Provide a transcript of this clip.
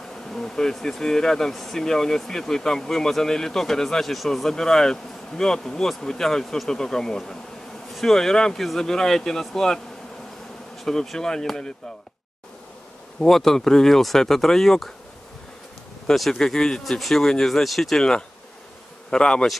То есть, если рядом семья у него светлый, там вымазанный леток, это значит, что забирают мед, воск, вытягивают все, что только можно. Все, и рамки забираете на склад, чтобы пчела не налетала. Вот он привился, этот роек. Значит, как видите, пчелы незначительно. Рамочка.